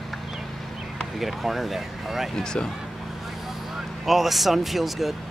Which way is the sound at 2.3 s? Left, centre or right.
Centre.